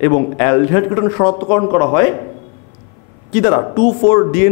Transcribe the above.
এবং aldehyde ketone শনাক্তকরণ করা হয় কি দ্বারা? 2,4-DNB।